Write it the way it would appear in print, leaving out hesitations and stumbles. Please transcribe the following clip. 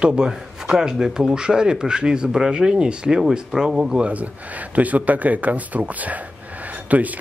Чтобы в каждое полушарие пришли изображения с левого и с правого глаза. То есть вот такая конструкция. То есть